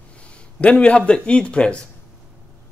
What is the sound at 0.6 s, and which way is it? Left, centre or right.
Speech, left.